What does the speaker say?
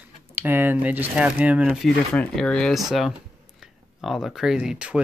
And they just have him in a few different areas, so all the crazy twists.